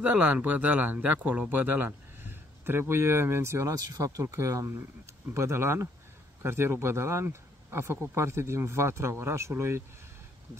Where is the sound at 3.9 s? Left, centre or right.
Right.